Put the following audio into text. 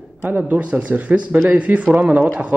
على ال dorsal surface بلاقي فيه foramina واضحة.